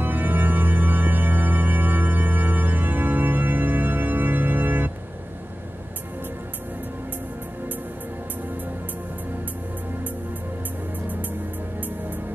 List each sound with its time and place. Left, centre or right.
0.0 s music: right